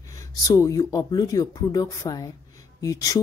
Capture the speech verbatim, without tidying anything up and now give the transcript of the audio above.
So you upload your product file, you choose.